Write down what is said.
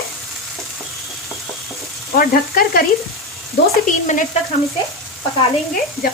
और ढककर करीब 2 से 3 मिनट तक हम इसे पका लेंगे, जब